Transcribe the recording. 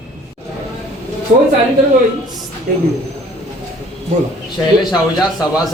Phone चालू करो, एक मिनिट. बोला. शैलेश आहूजा, सभासद.